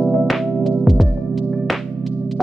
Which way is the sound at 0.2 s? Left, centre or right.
Centre.